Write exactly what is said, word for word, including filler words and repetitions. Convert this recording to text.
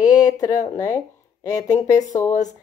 Letra, né? É, tem pessoas.